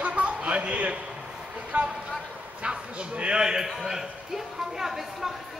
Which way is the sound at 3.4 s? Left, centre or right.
Centre.